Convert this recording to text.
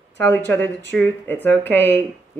Tell each other the truth. It's okay.